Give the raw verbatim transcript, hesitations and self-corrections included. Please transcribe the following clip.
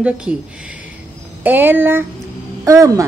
Aqui. Ela ama.